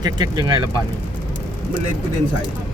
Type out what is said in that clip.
แก๊กๆยังไงละบัดนี้ มันเล่นกระเด็นใส่